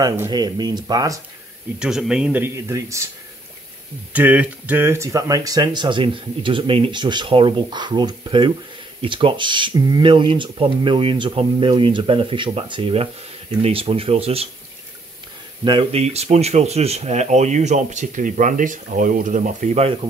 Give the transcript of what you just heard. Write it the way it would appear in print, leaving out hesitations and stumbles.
Here means bad. It doesn't mean that it's dirt, if that makes sense, as in it doesn't mean it's just horrible crud poo. It's got millions upon millions upon millions of beneficial bacteria in these sponge filters. Now, the sponge filters I use aren't particularly branded. I order them off eBay. They come